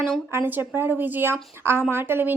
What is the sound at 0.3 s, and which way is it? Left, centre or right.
A woman's voice, right.